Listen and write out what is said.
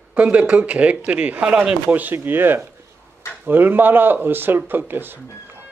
그런데 그 계획들이 하나님 보시기에 얼마나 어설펐겠습니까?